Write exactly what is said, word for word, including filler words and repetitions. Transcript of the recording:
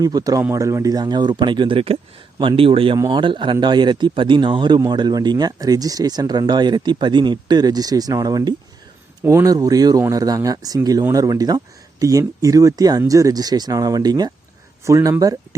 Putra model வண்டி தாங்க விற்பனைக்கு வந்திருக்கு. வண்டியுடைய மாடல் ரெண்டாயிரத்தி பதினாறு மாடல் வண்டிங்க. ரெஜிஸ்ட்ரேஷன் ரெண்டாயிரத்தி பதினெட்டு ரெஜிஸ்ட்ரேஷன் ஆன வண்டி. ஓனர் ஒரே ஒரு ஓனர் தாங்க. சிங்கிள் ஓனர் வண்டி தான். டிஎன் இருபத்தி அஞ்சு ரெஜிஸ்ட்ரேஷன் ஆன வண்டிங்க. Full number.